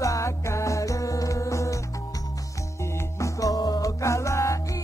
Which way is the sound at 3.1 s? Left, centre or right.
Left.